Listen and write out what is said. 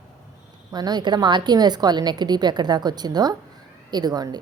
మనం ఇక్కడ మార్కింగ్ వేసుకోవాలి నెక్ డీప్ ఎక్కడి దాకా వచ్చిందో. ఇదిగోండి.